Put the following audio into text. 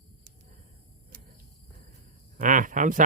ทำ